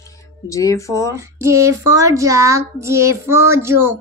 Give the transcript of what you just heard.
J for? J for jug, J for joke.